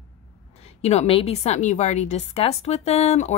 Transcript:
You know, it may be something you've already discussed with them, or